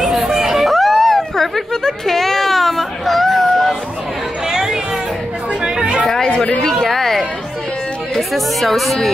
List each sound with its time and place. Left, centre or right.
0.0 s chatter: centre
4.5 s chatter: centre
6.0 s chatter: centre
6.8 s a sound: centre
8.1 s speech: centre